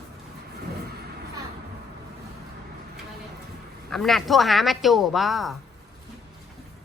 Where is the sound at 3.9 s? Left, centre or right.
Centre.